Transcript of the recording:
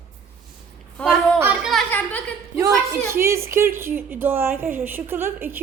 Bak Hayır. arkadaşlar, bakın. Bu Yok, kaç lira? 240 dolar arkadaşlar. Şu kılıf.